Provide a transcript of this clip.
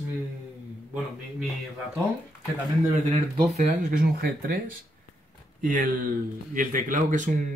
Bueno, mi ratón, que también debe tener 12 años, que es un G3, y el teclado, que es un